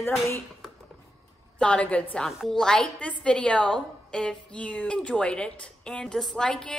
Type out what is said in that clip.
Not a good sound. Like this video if you enjoyed it and dislike it.